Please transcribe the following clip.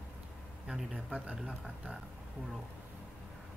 Yang didapat adalah kata holo.